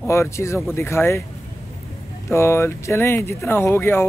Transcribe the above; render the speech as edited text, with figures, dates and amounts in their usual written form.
और चीज़ों को दिखाए। तो चलें, जितना हो गया हो।